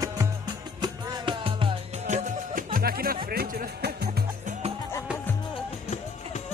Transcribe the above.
Tá aqui na frente, né?